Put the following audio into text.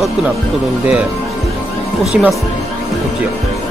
くなっとるんで、押します。こっちを。